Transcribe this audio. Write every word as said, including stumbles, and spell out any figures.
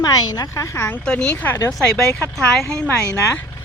ใหม่นะคะ หางตัวนี้ค่ะ เดี๋ยวใส่ใบคัดท้ายให้ใหม่นะ